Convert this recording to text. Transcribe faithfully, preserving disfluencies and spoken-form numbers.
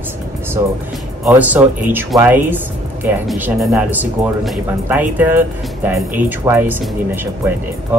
So, also age-wise, kaya hindi siya nanalo siguro na ibang title dahil age-wise, hindi na siya pwede.